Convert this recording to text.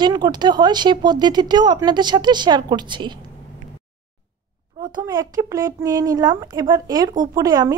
করতে হয় সেই পদ্ধতিতেও আপনাদের সাথে শেয়ার করছি। প্রথমে একটি প্লেট নিয়ে নিলাম। এবার এর উপরে আমি